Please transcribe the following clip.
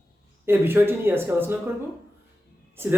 এই বিষয়টি নিয়ে আজকে আলোচনা করব।